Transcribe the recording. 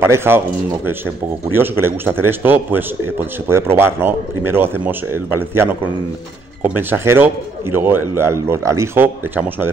Pareja, uno que sea un poco curioso, que le gusta hacer esto, pues se puede probar, ¿no? Primero hacemos el valenciano con mensajero y luego al hijo le echamos una de